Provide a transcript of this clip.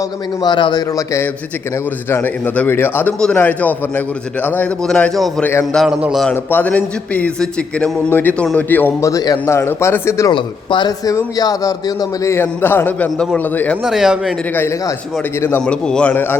ലോകമെങ്ങും ആരാധകരുള്ള KFC ചിക്കനെ കുറിച്ചിട്ടാണ് ഇന്നത്തെ വീഡിയോ. അതും ബുധനാഴ്ച ഓഫറിനെ കുറിച്ചിട്ട്. അതായത് ബുധനാഴ്ച ഓഫർ എന്താണെന്നുള്ളതാണ്. 15 പീസ് ചിക്കന് 399 എന്നാണ് പരസ്യത്തിലുള്ളത്. പരസ്യവും യാഥാർത്ഥ്യവും തമ്മിൽ എന്താണ് ബന്ധമുള്ളത് എന്നറിയാൻ വേണ്ടിയിട്ട് കയ്യിൽ കാശ് മുടക്കിയിട്ട് നമ്മൾ പോവാണ്.